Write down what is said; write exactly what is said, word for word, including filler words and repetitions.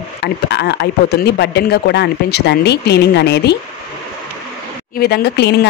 అని అయిపోతుంది, బర్డెన్గా కూడా అనిపించదండి క్లీనింగ్ అనేది. ఈ విధంగా క్లీనింగ్.